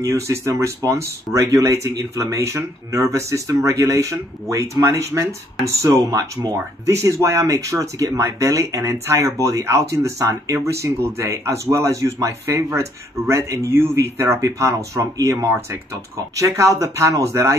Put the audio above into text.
Immune system response, regulating inflammation, nervous system regulation, weight management, and so much more. This is why I make sure to get my belly and entire body out in the sun every single day, as well as use my favorite red and UV therapy panels from EMRtech.com. Check out the panels that I